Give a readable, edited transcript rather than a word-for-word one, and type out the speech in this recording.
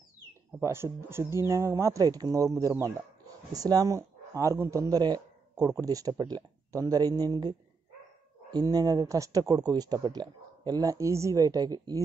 അപ്പോൾ ശുദ്ധി ഇന്നെങ്കിൽ മാത്രമായിരിക്കും നോർമ്പ് നിർബന്ധം. ಇಸ್ಲಾಂ ಆರ್ಗೂ ತೊಂದರೆ ಕೊಡ್ಕೊಡ್ದು ಇಷ್ಟಪಟ್ಟಿಲ್ಲ, ತೊಂದರೆ ಇನ್ನೆಂಗೆ ಕಷ್ಟ ಕೊಡ್ಕೋ ಇಷ್ಟಪಟ್ಟಿಲ್ಲ. ಎಲ್ಲ ಈಸಿ ವೈಟಾಗಿ.